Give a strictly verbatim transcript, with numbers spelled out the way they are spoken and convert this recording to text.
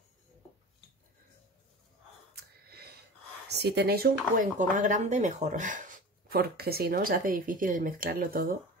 Si tenéis un cuenco más grande, mejor, porque si no se hace difícil el mezclarlo todo.